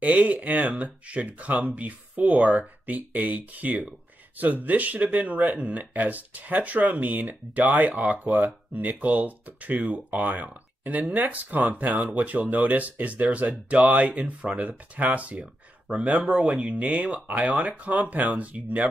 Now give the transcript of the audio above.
AM should come before the AQ. So this should have been written as tetraamine diaqua nickel 2 ion. In the next compound, what you'll notice is there's a di in front of the potassium. Remember, when you name ionic compounds, you never